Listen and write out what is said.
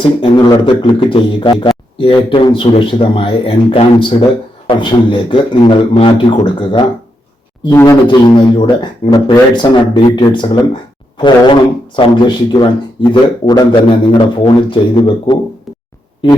എന്നുള്ളിടത്ത് ക്ലിക്ക് ചെയ്യുക. ഏറ്റവും സുരക്ഷിതമായ എൻഹാൻസ്ഡ് ഫംഗ്ഷനിലേക്ക് നിങ്ങൾ മാറ്റി കൊടുക്കുക. ഇങ്ങനെ ചെയ്യുന്നതിലൂടെ നിങ്ങളുടെ പേഴ്സണൽ ഡീറ്റെയിൽസുകളും ഫോണും സംരക്ഷിക്കുവാൻ ഇത് ഉടൻ തന്നെ നിങ്ങളുടെ ഫോണിൽ ചെയ്തു വെക്കൂ.